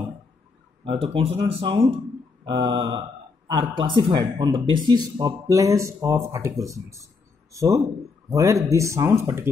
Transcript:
The consonant sound are classified on the basis of place of articulations. So where these sounds, particular.